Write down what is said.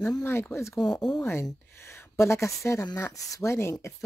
And I'm like, what is going on? But like I said, I'm not sweating. It